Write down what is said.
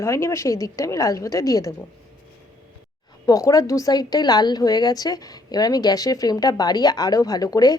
হয়নি, এবার সেই দিকটা আমি লাল হতে দিয়ে দেবো। পকোড়ার দু সাইডটাই লাল হয়ে গেছে। এবার আমি গ্যাসের ফ্লেমটা বাড়িয়ে আরও ভালো করে।